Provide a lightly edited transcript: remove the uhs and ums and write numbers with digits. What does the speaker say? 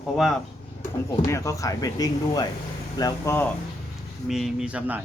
เพราะว่าของผมเนี่ยก็ขาย bedding ด้วย แล้วก็ มีจำหน่าย